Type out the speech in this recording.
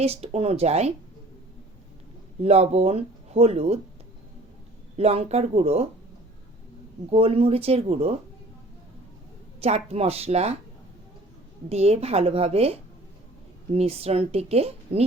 Test অনুযায়ী লবণ, হলুদ, লঙ্কার গুঁড়ো, গোলমরিচের গুঁড়ো, চাট মশলা দিয়ে ভালোভাবে মিশ্রণটিকে।